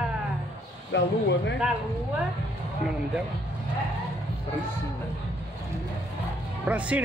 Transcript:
Da Lua, né? Da Lua. Como é o nome dela? Francina. Francine.